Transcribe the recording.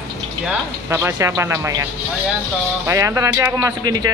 Ya. Bapak siapa namanya? Pak Yanto. Pak Yanto, nanti aku masukin di